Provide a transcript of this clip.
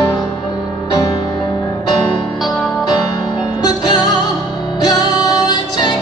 But go, go and take.